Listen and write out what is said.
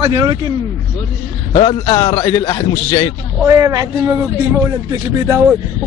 ولكن هذا الرأي ديال أحد المشجعين. خويا ما عندي ما نقول، ديما اولمبيك البيضاوي.